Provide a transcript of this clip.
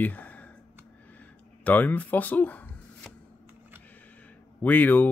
Dome Fossil. Weedle.